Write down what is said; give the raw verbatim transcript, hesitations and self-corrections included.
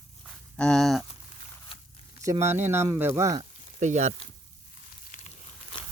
อ่า จะมาแนะนำแบบว่าประหยัด